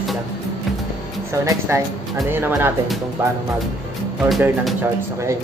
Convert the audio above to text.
Lang. So next time, ano yun naman natin kung paano mag-order ng charts. Okay.